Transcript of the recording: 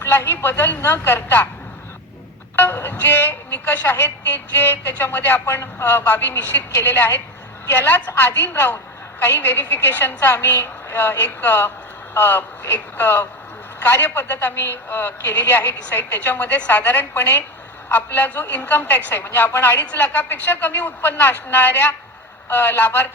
कुठलाही बदल न करता जे निकष आहेत ते जे त्याच्यामध्ये आपण बाबी निश्चित केलेल्या आहेत त्यालाच अधीन राहून काही व्हेरिफिकेशनचा आम्ही एक कार्यपद्धत आम्ही केलेली आहे डिसाईड. त्याच्यामध्ये साधारणपणे आपला जो इन्कम टॅक्स आहे, म्हणजे आपण 2.5 लाखापेक्षा कमी उत्पन्न असणाऱ्या लाभार्थी.